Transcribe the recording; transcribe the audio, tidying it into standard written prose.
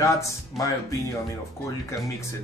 That's my opinion. I mean, of course you can mix it.